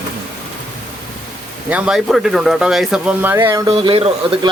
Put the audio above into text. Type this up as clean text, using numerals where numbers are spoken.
ഞാൻ വൈപ്പർ ഇട്ടിട്ടുണ്ട് കേട്ടോ ഗൈസ്. അപ്പം മഴ ആയതുകൊണ്ട് ഒന്ന് ക്ലിയർ.